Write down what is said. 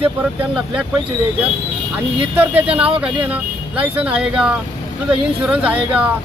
ते परत त्यांना ब्लॅक पैसे द्यायचे आणि इतर त्याच्या नावाखाली आहे ना, लायसन आहे का, तुझं इन्शुरन्स आहे का?